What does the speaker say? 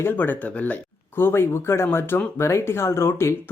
செயல்படுத்தவில்லை. கோவை உக்கடம் மற்றும் variety hall ரோட்டில்.